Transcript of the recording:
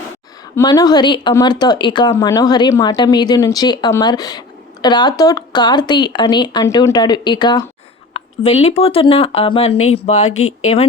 మనోహరి అమర్తో. ఇక మనోహరి మాట మీద నుంచి అమర్ రాథోడ్ కార్తీ అని అంటూ ఉంటాడు. ఇక వెళ్ళిపోతున్న అమర్ని బాగి ఏమండి.